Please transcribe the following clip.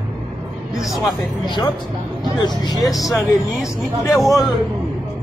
Li di se yon afè ijant ki dwe jije san remiz ni kou de wòl.